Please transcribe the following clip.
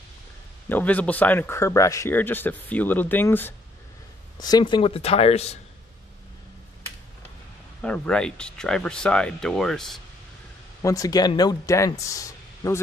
No visible sign of curb rash here, just a few little dings. Same thing with the tires. All right, driver's side doors. Once again, no dents, no